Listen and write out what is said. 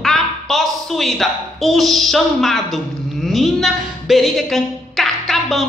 A Possuída, o Chamado, Nina Berigekan Kakabamba.